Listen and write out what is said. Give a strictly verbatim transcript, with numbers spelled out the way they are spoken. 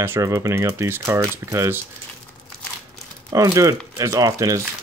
Master of opening up these cards because I don't do it as often as